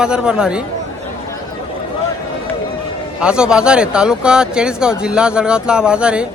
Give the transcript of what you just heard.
बाजार भरणारी. हा जो बाजार आहे, तालुका चाळीसगाव, जिल्हा जळगावातला हा बाजार आहे.